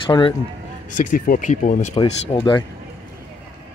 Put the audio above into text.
664 people in this place all day.